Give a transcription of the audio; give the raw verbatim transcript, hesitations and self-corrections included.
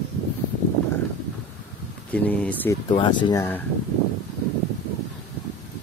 Nah, gini situasinya.